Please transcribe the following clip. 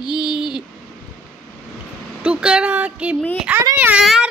टुकड़ा के मी, अरे यार।